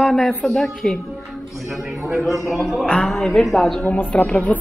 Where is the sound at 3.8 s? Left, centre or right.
Left.